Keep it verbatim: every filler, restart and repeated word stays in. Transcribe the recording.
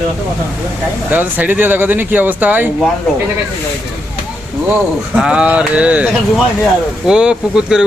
দেখো সাইডে দিয়ে দেখো দিনি কি অবস্থা হয়। আরে ও পুকুর করে।